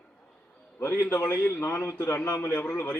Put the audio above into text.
வருகின்ற வழியில் நானும் திரு அண்ணாமலை அவர்கள்.